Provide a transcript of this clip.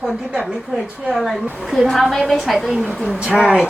คนที่แบบไม่เคยเชื่ออะไร คือถ้าไม่ใช้ตัวเองจริงๆ ใช่